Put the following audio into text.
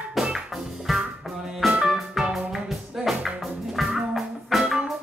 Honey, if you don't understand, it ain't no thing.